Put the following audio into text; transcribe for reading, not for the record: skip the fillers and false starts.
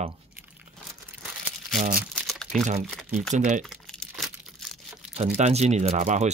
那平常你真的很担心你的喇叭会。